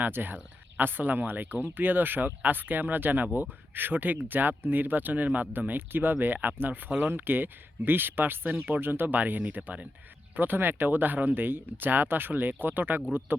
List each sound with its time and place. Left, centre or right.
0.0 s speech: right
10.3 s speech: right